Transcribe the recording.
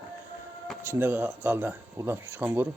İçinde kaldı. Buradan su çıkan boru.